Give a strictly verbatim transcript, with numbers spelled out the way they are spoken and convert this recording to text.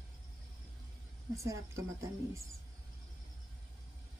Masarap to, matamis.